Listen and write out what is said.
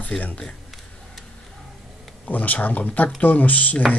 Accidente. O nos hagan contacto, nos